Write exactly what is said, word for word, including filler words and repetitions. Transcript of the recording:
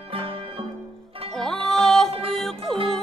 Oh, uyqu.